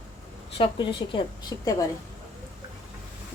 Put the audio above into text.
সব কিছু শিখতে পারে।